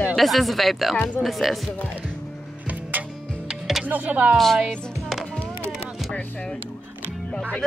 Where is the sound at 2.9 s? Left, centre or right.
Right.